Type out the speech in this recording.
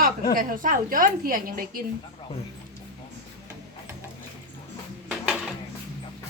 ตั้งแต่เช้าๆจนเที่ยงยังได้กิน.